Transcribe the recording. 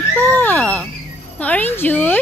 Apa? Nak orange juice?